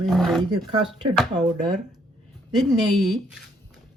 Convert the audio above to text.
இது custard powder, இது நெய்.